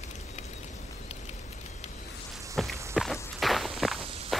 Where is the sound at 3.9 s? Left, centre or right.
Centre.